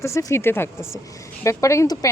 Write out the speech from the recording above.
ফিতে থাকতেছে। ব্যাকপার্টে কিন্তু।